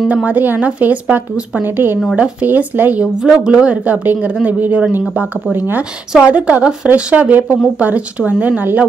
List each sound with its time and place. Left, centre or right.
0.1 s speech: right